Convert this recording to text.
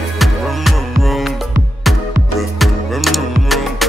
Vroom, vroom, vroom. Vroom, vroom, vroom, vroom.